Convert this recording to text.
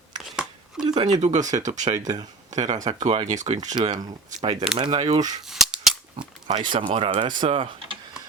I za niedługo sobie to przejdę. Teraz aktualnie skończyłem Spidermana już, Milesa Moralesa.